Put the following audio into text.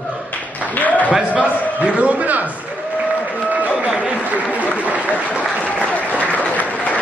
Weißt was? Wir loben das.